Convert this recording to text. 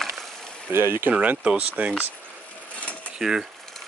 But yeah, you can rent those things here.